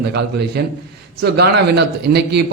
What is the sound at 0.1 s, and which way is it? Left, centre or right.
A man's voice, right.